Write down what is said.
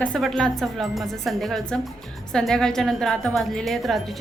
कसं वाटलं आजचा व्लॉग माझा संध्याकाळचं? संध्याकाळच्या नंतर आता वाजलेले आहेत रात्रीचे.